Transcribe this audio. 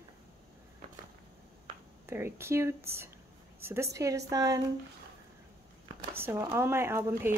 Very cute. So this page is done. So all my album pages.